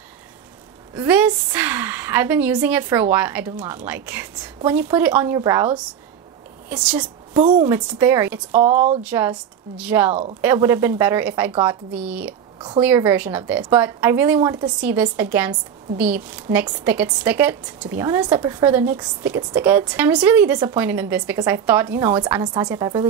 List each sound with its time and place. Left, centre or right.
0.9 s a woman's voice: centre
12.5 s a sound: centre
12.8 s a woman's voice: centre